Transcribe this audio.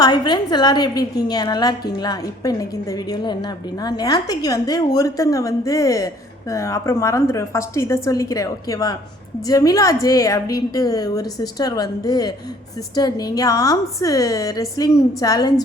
Hi friends, எல்லோரும் எப்படி இருக்கீங்க? நல்லா இருக்கீங்களா? இப்போ இன்றைக்கி இந்த வீடியோவில் என்ன அப்படின்னா, நேற்றுக்கு வந்து ஒருத்தங்க வந்து அப்புறம் மறந்துடுவேன், ஃபஸ்ட்டு இதை சொல்லிக்கிறேன், ஓகேவா? ஜெமிலா ஜே அப்படின்ட்டு ஒரு சிஸ்டர் வந்து, சிஸ்டர் நீங்கள் arms wrestling challenge.